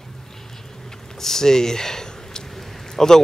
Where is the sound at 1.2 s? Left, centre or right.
Centre.